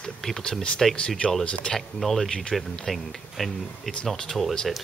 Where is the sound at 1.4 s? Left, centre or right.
Left.